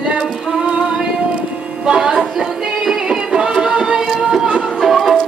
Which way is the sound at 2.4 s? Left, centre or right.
Centre.